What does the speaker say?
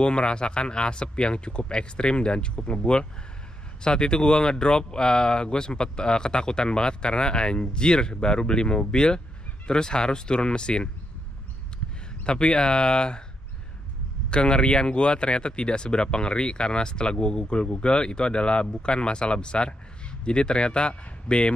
Gue merasakan asap yang cukup ekstrim dan cukup ngebul. Saat itu gue ngedrop, gue sempet ketakutan banget karena anjir baru beli mobil terus harus turun mesin. Tapi kengerian gue ternyata tidak seberapa ngeri karena setelah gue google-google itu adalah bukan masalah besar. Jadi ternyata BMW